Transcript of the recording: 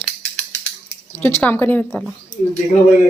कुछ काम का नहीं होता। देखना पड़ेगा।